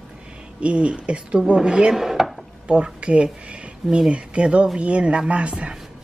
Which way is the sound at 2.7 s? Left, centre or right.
Right.